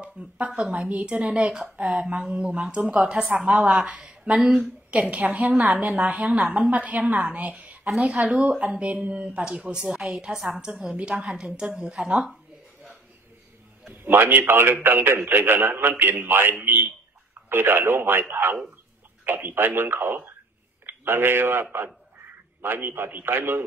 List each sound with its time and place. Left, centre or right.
0.0 s a woman's voice: centre
10.6 s a woman's voice: centre
11.3 s a woman's voice: centre
14.0 s a man's voice: right